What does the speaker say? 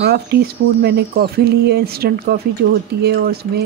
Half tea spoon मैंने coffee ली है, instant coffee जो होती है, और इसमें।